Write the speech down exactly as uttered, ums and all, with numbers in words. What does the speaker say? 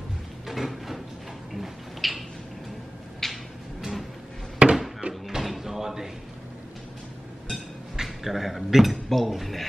Mm. Mm. I've been wanting these all day. Gotta have the biggest bowl in the